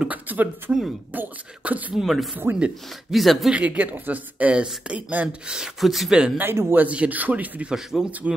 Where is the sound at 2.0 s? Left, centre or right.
Centre.